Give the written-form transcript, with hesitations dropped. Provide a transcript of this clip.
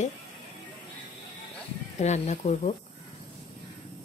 রান্না করব।